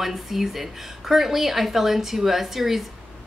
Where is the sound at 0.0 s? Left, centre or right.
Centre.